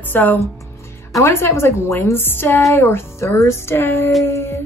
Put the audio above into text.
So I want to say it was like Wednesday or Thursday.